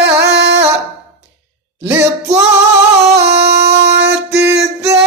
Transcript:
لطاعة.